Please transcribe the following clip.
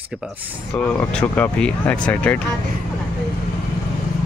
के पास। तो अक्षु काफ़ी एक्साइटेड।